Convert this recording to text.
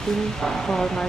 Film for my.